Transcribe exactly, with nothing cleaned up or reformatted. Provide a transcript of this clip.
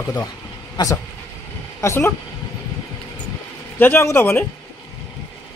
ଦେବା। ଆସ, ଆସୁନ ଜେଜେମାଙ୍କୁ ଦବନି।